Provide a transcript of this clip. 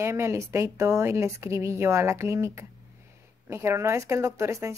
Me alisté y todo y le escribí yo a la clínica. Me dijeron, no, es que el doctor está en